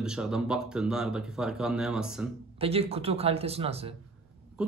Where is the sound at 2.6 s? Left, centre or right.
Centre.